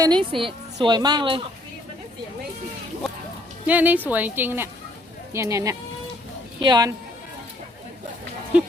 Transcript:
นี่สีสวยมากเลย เนี่ยนี่สวยจริงเนี่ย เนี่ยเนี่ยเนี่ย พี่ออน